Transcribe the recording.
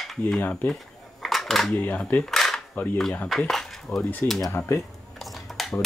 ये यहाँ पे और ये यहाँ पे और ये यहाँ पे और इसे यहाँ पे और।